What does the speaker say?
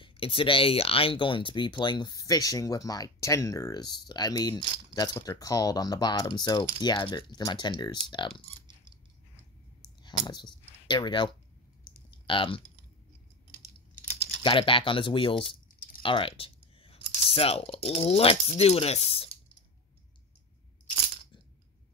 And today, I'm going to be playing fishing with my tenders. I mean, that's what they're called on the bottom, so yeah, they're my tenders. How am I supposed to... There we go. Got it back on his wheels. Alright. So, let's do this!